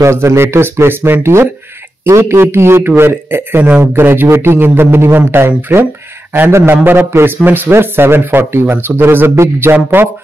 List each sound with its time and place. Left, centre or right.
0.0 s a man's voice: right